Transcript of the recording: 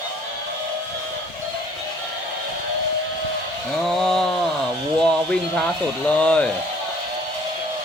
อ๋อวัววิ่งช้าสุดเลย